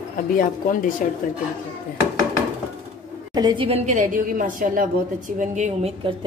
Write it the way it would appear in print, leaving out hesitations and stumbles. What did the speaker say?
अभी आपको हम डिश आउट करके दिखाते हैं। कलेजी बन के रेडी होगी, माशाल्लाह बहुत अच्छी बन गई। उम्मीद करते।